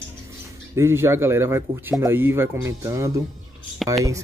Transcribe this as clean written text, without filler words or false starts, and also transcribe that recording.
Desde já, galera, vai curtindo aí, vai comentando, vai.